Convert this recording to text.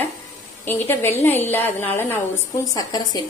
என்கிட்ட வெல்லம் இல்லை, அதனால நான் ஒரு ஸ்பூன் சர்க்கரை சேர்த்து.